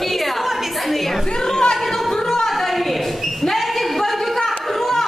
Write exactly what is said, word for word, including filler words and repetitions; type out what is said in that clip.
Вы родину продали! На этих бандюках.